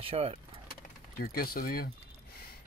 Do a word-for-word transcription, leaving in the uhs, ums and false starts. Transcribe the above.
Shot. Your quesadilla.